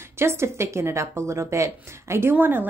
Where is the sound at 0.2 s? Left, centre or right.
Right.